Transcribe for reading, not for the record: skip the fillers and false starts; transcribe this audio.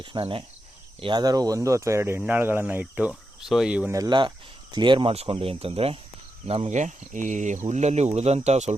ತಕ್ಷಣವೇ ಯಾವ್ದಾದ್ರು ಒಂದು ಅಥವಾ ಎರಡು ಹೆಣ್ಣಾಳುಗಳನ್ನು ಇಟ್ಟು, ಸೊ ಇವನ್ನೆಲ್ಲ ಕ್ಲಿಯರ್ ಮಾಡಿಸ್ಕೊಂಡ್ವಿ ಅಂತಂದರೆ ನಮಗೆ ಈ ಹುಲ್ಲಲ್ಲಿ ಉಳಿದಂಥ ಸ್ವಲ್ಪ.